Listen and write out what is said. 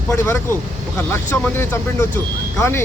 ఇప్పటి వరకు 1 లక్ష మందిని చంపిండొచ్చు, కానీ.